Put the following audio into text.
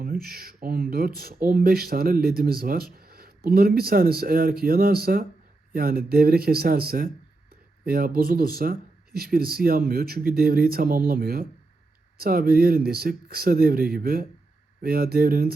13, 14, 15 tane ledimiz var. Bunların bir tanesi eğer ki yanarsa, yani devre keserse veya bozulursa hiçbirisi yanmıyor. Çünkü devreyi tamamlamıyor. Tabiri yerindeyse kısa devre gibi veya devrenin